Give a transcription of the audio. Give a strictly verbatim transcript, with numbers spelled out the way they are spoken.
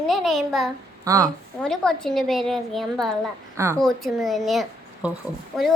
പിന്നെ പറയുമ്പോ ആ. ഒരു കൊച്ചിന്റെ പേര് അറിയാൻ പാടില്ല. ആ. കോച്ചെന്ന് തന്നെയാ. ഓഹോ. ഒരു.